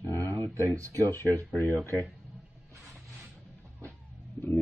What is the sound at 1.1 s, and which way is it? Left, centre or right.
Speech, left.